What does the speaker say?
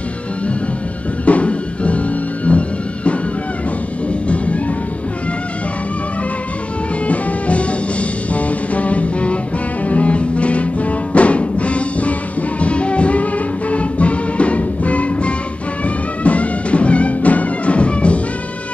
(no speech)